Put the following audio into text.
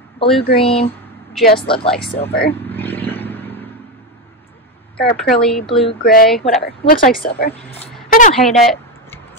Blue-green just look like silver. Or pearly blue gray, whatever. Looks like silver. I don't hate it.